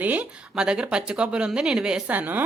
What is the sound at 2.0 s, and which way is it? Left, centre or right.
Speech, right.